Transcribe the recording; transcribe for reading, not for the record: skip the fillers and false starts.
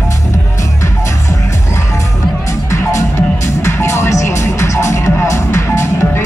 You always hear people talking about.